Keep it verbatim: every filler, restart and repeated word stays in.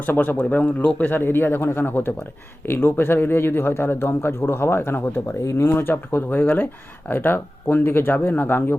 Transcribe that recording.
বর্ষা বর্ষা পড়বে এবং low pressure area দেখুন এখানে হতে পারে। এই low pressure area যদি হয় তাহলে দমকা ঝোড়ো হাওয়া এখানে হতে পারে। এই নিম্নচাপ হয়ে গেলে এটা কোন দিকে যাবে না গাঙ্গেয়।